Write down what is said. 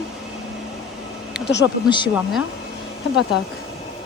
To już chyba podnosiłam, nie? Chyba tak.